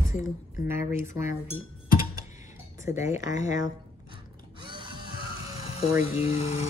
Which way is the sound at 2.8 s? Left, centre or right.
Centre.